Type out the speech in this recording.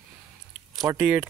48।